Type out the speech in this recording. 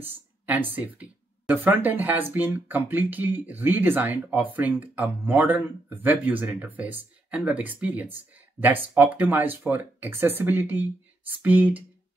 and safety. The front end has been completely redesigned, offering a modern web user interface and web experience that's optimized for accessibility, speed,